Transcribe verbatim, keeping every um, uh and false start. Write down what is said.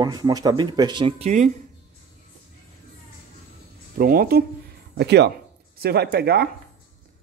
Vou mostrar bem de pertinho aqui. Pronto. Aqui, ó. Você vai pegar.